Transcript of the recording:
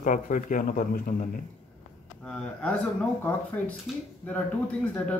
కాక్ ఫైట్కి ఏమైనా పర్మిషన్ ఉందండి? As of now cock ఫైట్స్కి there are two things that are.